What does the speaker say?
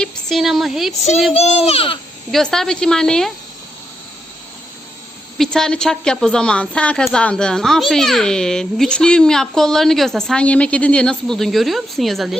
Hepsini ama hepsini buldu. Göster bakayım anneye. Bir tane çak yap o zaman. Sen kazandın. Aferin. Güçlüyüm yap. Kollarını göster. Sen yemek yedin diye nasıl buldun görüyor musun Yağız Ali?